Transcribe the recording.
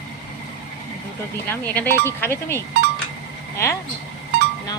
দুটো দিলাম। এখান থেকে কি খাবে তুমি? হ্যাঁ না।